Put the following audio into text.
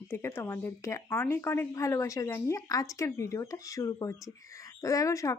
থেকে তোমাদেরকে অনেক অনেক ভালোবাসা জানিয়ে আজকের ভিডিওটা শুরু করছি। তো দেখো।